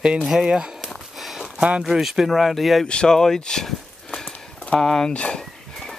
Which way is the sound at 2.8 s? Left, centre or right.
Centre.